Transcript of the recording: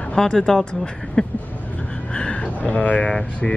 Haunted doll tour. Oh yeah, she